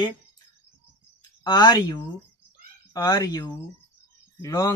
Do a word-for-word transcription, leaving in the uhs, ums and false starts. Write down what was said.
Are you are you long.